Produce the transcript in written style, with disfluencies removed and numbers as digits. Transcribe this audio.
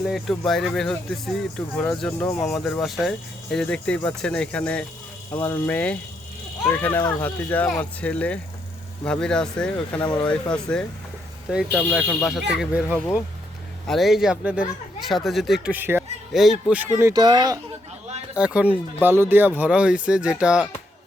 একটু বাইরে বের হতেছি একটু ঘোরার জন্য মামাদের বাসায়। এই যে দেখতেই পাচ্ছেন এখানে আমার মেয়ে, ওইখানে আমার ভাতিজা, আমার ছেলে, ভাবিরা আছে, ওখানে আমার ওয়াইফ আছে। তো এই তো আমরা এখন বাসা থেকে বের হব। আর এই যে আপনাদের সাথে যদি একটু শেয়ার, এই পুষ্করিণীটা এখন বালু দিয়া ভরা হয়েছে, যেটা।